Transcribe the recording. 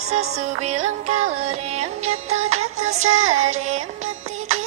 Sasu bilang kalau ada yang gatal-gatal, ada yang mati.